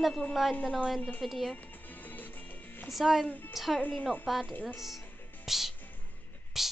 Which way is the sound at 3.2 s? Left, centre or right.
Left.